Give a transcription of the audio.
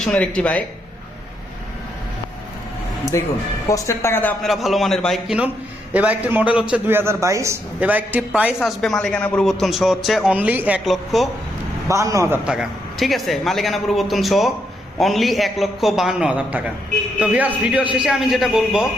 একটি বাইক। দেখুন, কষ্টের টাকা দিয়ে আপনারা ভালো মানের বাইক কিনুন। এই বাইকটির মডেল হচ্ছে 2022। এই বাইকটির প্রাইস আসবে মালিকানা পরিবর্তন সহ হচ্ছে অনলি 1,52,000 টাকা। ঠিক আছে, মালিকানা পরিবর্তন সহ অনলি 1,52,000 টাকা। তো ভিউয়ার্স, ভিডিওর শেষে আমি যেটা বলবো,